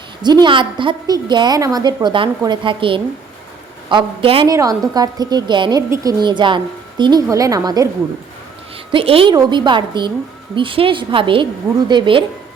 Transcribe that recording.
যিনি আধ্যাত্মিক জ্ঞান আমাদের প্রদান করে থাকেন, অজ্ঞানের অন্ধকার থেকে জ্ঞানের দিকে নিয়ে যান, তিনি হলেন আমাদের গুরু। তো এই রবিবার দিন বিশেষভাবে গুরুদেবের